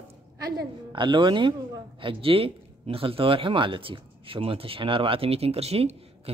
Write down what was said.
ኣለኒ። ኣለወን እዩ። እዋ። ሕጂ ንክልተ ወርሒ ማለት እዩ 8400 ቅርሺ።